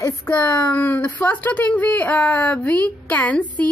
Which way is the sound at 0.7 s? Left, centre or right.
Left.